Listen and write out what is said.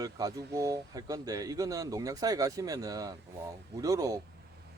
가지고 할 건데, 이거는 농약사에 가시면은 뭐 무료로.